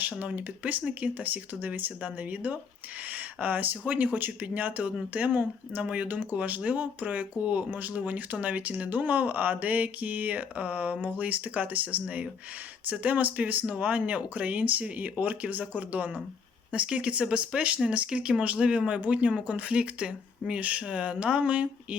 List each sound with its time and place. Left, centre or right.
0.0 s speech: right
12.9 s speech: right